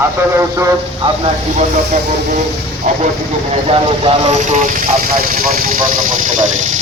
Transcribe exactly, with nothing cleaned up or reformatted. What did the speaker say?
আসল ঔষধ আপনার জীবন রক্ষা করবে, অপরদিকে ভেজাল ও জাল ঔষধ আপনার জীবন বিপন্ন করতে পারে।